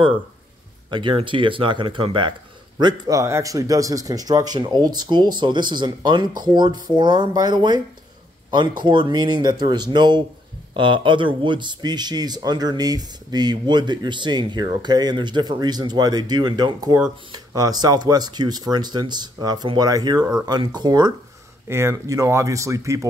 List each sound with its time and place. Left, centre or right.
0.8 s speech: right